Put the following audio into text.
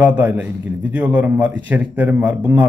Rada ile ilgili videolarım var, içeriklerim var. Bunlar